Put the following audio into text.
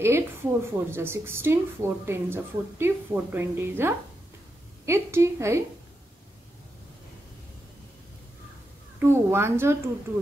8 4 4 जा 16, 4 10 जा 40, 4 20 जा 80 है। 2 1 जा 2 2।